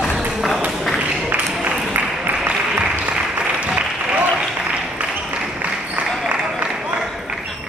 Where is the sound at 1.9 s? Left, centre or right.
Right.